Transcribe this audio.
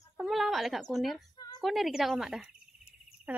Kamu lawak lek gak kunir. Kunir kita kok mak dah.